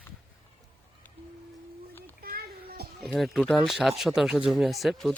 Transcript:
এখানে টোটাল 7 শতাংশ জমি আছে।